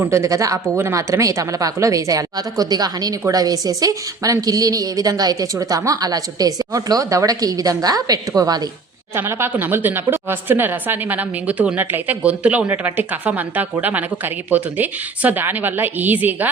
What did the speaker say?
ఉంటుంది కదా, ఆ పువ్వును మాత్రమే ఈ తమలపాకులో వేసేయాలి. తర్వాత కొద్దిగా హనీని కూడా వేసేసి మనం కిల్లీని ఏ విధంగా అయితే చుడతామో అలా చుట్టేసి నోట్లో దవడకి ఈ విధంగా పెట్టుకోవాలి. తమలపాకు నములుతున్నప్పుడు వస్తున్న రసాన్ని మనం మింగుతూ ఉన్నట్లయితే గొంతులో ఉన్నటువంటి కఫం అంతా కూడా మనకు కరిగిపోతుంది. సో దానివల్ల ఈజీగా